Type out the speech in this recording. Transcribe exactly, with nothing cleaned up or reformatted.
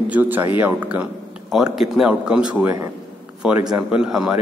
जो चाहिए आउटकम और कितने आउटकम्स हुए हैं। फॉर एग्जांपल हमारे।